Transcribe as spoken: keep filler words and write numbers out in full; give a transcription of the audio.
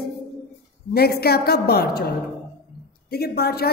Next क्या आपका bar chart. देखिए बार चार्ट।